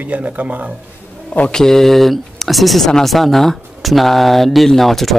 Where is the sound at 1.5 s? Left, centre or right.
Centre.